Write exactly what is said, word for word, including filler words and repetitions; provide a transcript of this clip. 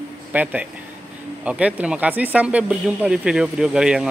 P T. Oke, terima kasih. Sampai berjumpa di video-video Galih yang